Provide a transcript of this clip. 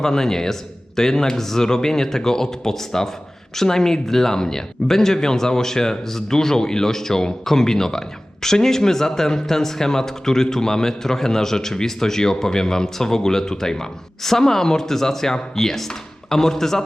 Nie jest, to jednak zrobienie tego od podstaw, przynajmniej dla mnie, będzie wiązało się z dużą ilością kombinowania. Przenieśmy zatem ten schemat, który tu mamy, trochę na rzeczywistość i opowiem Wam, co w ogóle tutaj mam. Sama amortyzacja jest. Amortyzator